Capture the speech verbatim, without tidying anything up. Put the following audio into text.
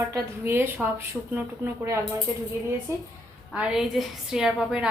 ঘরটা ধুয়ে সব শুকনো টুকনো করে আলমারিতে ঢুকিয়ে দিয়েছি। আর এই যে শ্রেয়ার পাপের।